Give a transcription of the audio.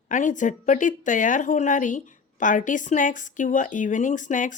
आणि झटपटीत तयार होणारी पार्टी स्नॅक्स किंवा इव्हिनिंग स्नॅक्स.